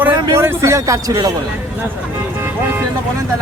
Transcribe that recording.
পরের সিরিয়াল কার ছিল এটা বলেন, পরের সিরিয়ালটা বলেন তাহলে।